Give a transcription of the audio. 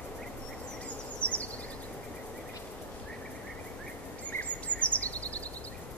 (no speech)